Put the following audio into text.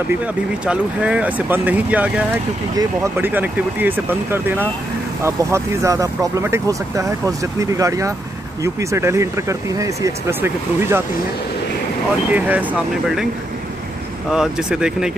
अभी भी चालू है, इसे बंद नहीं किया गया है क्योंकि ये बहुत बड़ी कनेक्टिविटी है। इसे बंद कर देना बहुत ही ज़्यादा प्रॉब्लमेटिक हो सकता है, because जितनी भी गाड़ियाँ यूपी से दिल्ली इंटर करती हैं इसी एक्सप्रेसवे के थ्रू ही जाती हैं। और ये है सामने बिल्डिंग जिसे देखने के